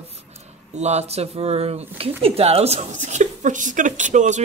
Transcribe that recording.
Lots of room. Give me that. I was supposed to give her. She's gonna kill us.